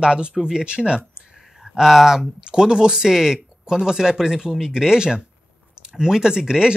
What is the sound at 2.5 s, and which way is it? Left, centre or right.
Speech, centre.